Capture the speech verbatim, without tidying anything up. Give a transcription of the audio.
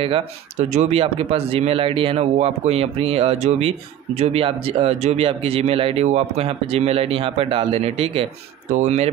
तो जो भी आपके पास जीमेल आईडी है ना, वो आपको अपनी जो भी जो भी आप जो भी आपकी जीमेल आईडी वो आपको यहाँ पे जीमेल आईडी यहाँ पर डाल देनी, ठीक है। तो मेरे।